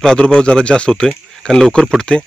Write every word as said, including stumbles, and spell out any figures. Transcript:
प्रादुर्भाव जरा जास्त होतोय, कारण लवकर फुटते.